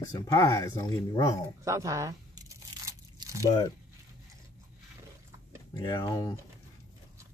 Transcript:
And pies, don't get me wrong. Sometimes. But yeah, I don't.